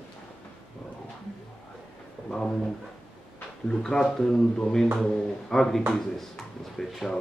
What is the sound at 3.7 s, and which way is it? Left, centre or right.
Speech, centre.